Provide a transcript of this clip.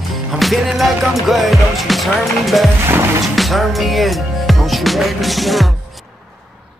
I'm feeling like I'm good, don't you turn me back, don't you turn me in, don't you make me snap.